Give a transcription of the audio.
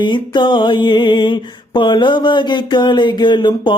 தாயே, பல வகை கலைகளும்.